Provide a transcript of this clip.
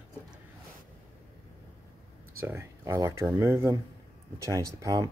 So I like to remove them and change the pump.